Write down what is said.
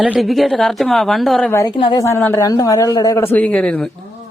നല്ല ടിപ്പിക്കായിട്ട് കറക്റ്റ് പണ്ട് പറയും വരയ്ക്കുന്ന അതേ സാധനം രണ്ട് മരങ്ങളുടെ ഇടയിൽ കൂടെ സൂര്യൻ കയറിയിരുന്നു.